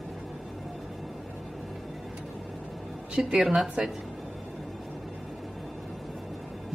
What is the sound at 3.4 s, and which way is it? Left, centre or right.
Speech, centre.